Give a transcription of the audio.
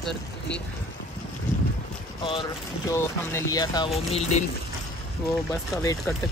घर के लिए। और जो हमने लिया था वो मील डील, वो बस का वेट करते।